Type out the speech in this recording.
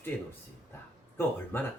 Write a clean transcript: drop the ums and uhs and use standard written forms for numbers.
해 놓을 수 있다. 그럼 얼마나